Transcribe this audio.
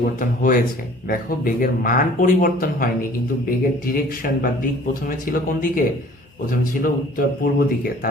পরিবর্তন হয়েছে। দেখো, বেগের মান পরিবর্তন হয়নি, কিন্তু বেগের ডিরেকশন বা দিক প্রথমে ছিল কোন দিকে? প্রথমে ছিল উত্তর পূর্ব দিকে।